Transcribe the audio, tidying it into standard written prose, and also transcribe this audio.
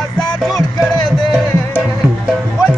بازار جوړ کړی دی.